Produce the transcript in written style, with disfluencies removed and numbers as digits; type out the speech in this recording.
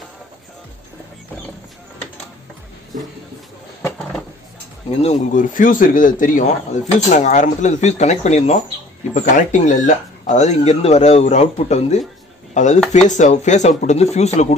இங்கே வந்து உங்களுக்கு ஒரு ஃபியூஸ் இருக்குது, அது தெரியும். அந்த ஃபியூஸ் நாங்கள் ஆரம்பத்தில் இந்த ஃபியூஸ் கனெக்ட் பண்ணியிருந்தோம், இப்போ கனெக்டிங்கில் இல்லை. அதாவது இங்கேருந்து வர ஒரு அவுட்புட்டை வந்து, அதாவது ஃபேஸ் அவுட்புட் வந்து ஃபியூஸில்.